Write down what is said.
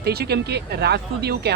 થઈ છે, કેમ કે રાત સુધી એવું કહેવામાં.